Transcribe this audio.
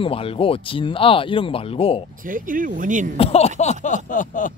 거 말고 진아 이런 거 말고 제1원인.